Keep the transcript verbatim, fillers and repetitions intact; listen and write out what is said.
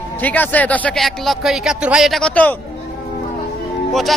ঠিক আছে দর্শক, এক লক্ষ একাত্তর। ভাই, এটা কত? পঁচাশি।